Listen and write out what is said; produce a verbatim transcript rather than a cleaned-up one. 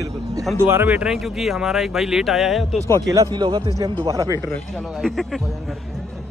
हम दोबारा बैठ रहे हैं क्योंकि हमारा एक भाई लेट आया है तो उसको अकेला फील होगा, तो इसलिए हम दोबारा बैठ रहे हैं। चलो गाइस भोजन करते हैं।